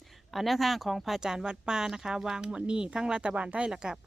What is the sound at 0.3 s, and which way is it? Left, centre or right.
Speech, centre.